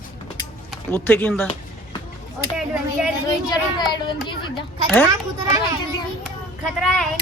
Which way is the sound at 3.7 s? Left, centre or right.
Centre.